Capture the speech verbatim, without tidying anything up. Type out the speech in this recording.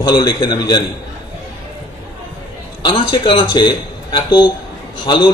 ভালো লেখেন, আমি জানি। আনাচে কানাচে এত ভালো।